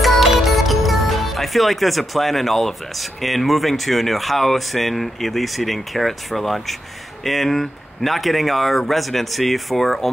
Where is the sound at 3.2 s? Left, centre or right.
Centre.